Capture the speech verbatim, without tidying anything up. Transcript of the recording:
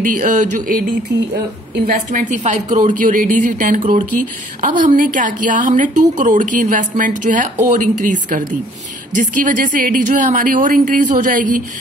जो एडी थी, इन्वेस्टमेंट थी फाइव करोड़ की और एडी थी टेन करोड़ की। अब हमने क्या किया, हमने टू करोड़ की इन्वेस्टमेंट जो है और इंक्रीज कर दी, जिसकी वजह से एडी जो है हमारी और इंक्रीज हो जाएगी।